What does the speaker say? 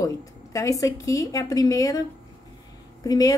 Então, esse aqui é a primeira.